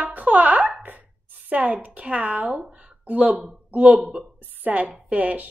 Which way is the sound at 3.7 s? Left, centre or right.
Right.